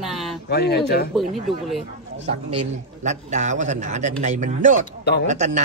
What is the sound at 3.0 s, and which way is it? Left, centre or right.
A man's voice, right.